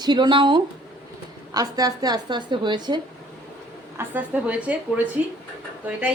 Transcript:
ছিল না ও, আস্তে আস্তে আস্তে আস্তে হয়েছে, আস্তে আস্তে হয়েছে, করেছি। তো এটাই।